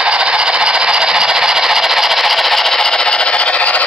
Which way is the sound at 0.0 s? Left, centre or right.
Centre.